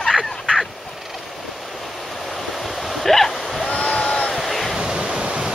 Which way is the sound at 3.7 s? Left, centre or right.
Left.